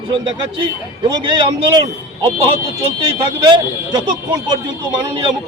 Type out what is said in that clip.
দেখাচ্ছি এবং এই আন্দোলন অব্যাহত চলতেই থাকবে যতক্ষণ পর্যন্ত মাননীয়।